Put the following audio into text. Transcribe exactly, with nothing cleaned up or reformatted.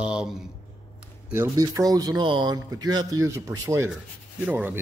Um, it'll be frozen on, but you have to use a persuader. You know what I mean.